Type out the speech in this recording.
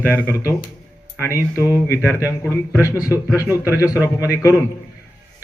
तयार करतो आणि तो विद्यार्थ्यांकडून प्रश्न उत्तराच्या स्वरूपामध्ये करून.